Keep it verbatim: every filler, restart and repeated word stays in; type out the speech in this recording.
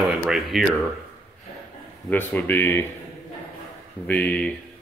Island right here. This would be the